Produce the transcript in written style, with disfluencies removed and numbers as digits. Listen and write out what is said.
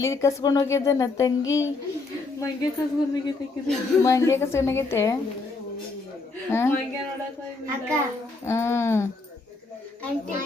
ಇಲ್ಲಿ ಕಸ್ಕೊಂಡು ಹೋಗ್ಯದ ತಂಗಿ. ಮಂಗೆ ಕಸ್ಕೊಂಡೋಗೈತೆ. ಮಂಗೆ ಕಸ್ಕೊಂಡೋಗೈತೆ. ಮಂಗೆ ನೋಡಕ್. ಹಾಂ.